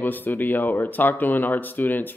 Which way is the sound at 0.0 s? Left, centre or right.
Left.